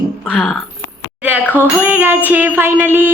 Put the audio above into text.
হ্যাঁ দেখো হয়ে গেছে ফাইনালি।